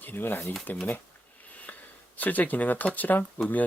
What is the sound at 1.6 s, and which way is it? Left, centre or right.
Speech, left.